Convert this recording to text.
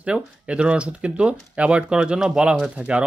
এ ধরনের ওষুধ কিন্তু অ্যাভয়েড করার জন্য বলা হয়ে থাকে। আর